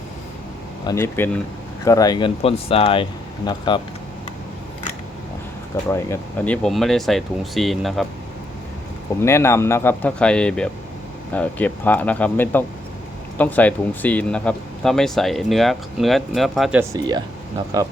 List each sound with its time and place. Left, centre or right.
0.9 s speech: centre
5.9 s speech: centre
9.2 s speech: centre
16.9 s speech: centre